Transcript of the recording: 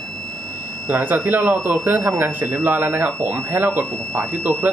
หลังจากที่เรารอตัวเครื่องทำงานเสร็จเรียบร้อยแล้วนะครับผมให้เรากดปุ่มขวาที่ตัวเครื่อง